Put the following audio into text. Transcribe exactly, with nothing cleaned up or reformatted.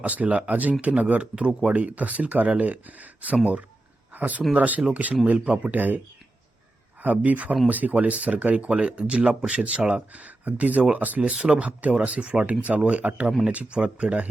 असलेला अजिंक्य नगर, धुरुकवाडी तहसील कार्यालय समोर हा सुंदर असे लोकेशनमधील प्रॉपर्टी आहे. हा बी फार्मसी कॉलेज, सरकारी कॉलेज, जिल्हा परिषद शाळा अगदी जवळ असलेले सुलभ हप्त्यावर असे प्लॉटिंग चालू आहे. अठरा महिन्याची परतफेड आहे.